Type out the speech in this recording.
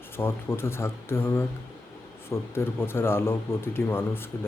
সৎ পথে থাকতে হবে, সত্যের পথের আলো প্রতিটি মানুষকে।